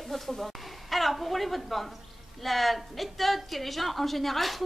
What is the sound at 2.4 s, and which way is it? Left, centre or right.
A woman's voice, centre.